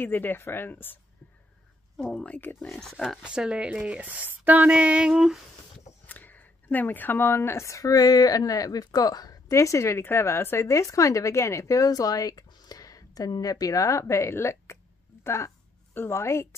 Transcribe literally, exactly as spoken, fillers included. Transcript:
The difference. Oh my goodness, absolutely stunning. And then we come on through and look, we've got, this is really clever. So this kind of, again, it feels like the Nebula, but look, that light.